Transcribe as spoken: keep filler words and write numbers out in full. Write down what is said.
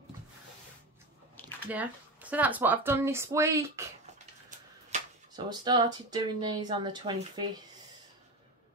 Yeah, so that's what I've done this week. So I started doing these on the twenty-fifth.